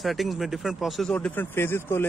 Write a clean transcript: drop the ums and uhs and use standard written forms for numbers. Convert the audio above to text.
Settings में different process और different phases को।